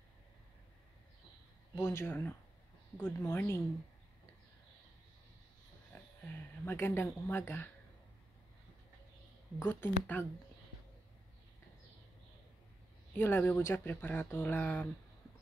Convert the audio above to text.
Buongiorno, good morning, magandang umaga, guten Tag. Io l'avevo già preparato la.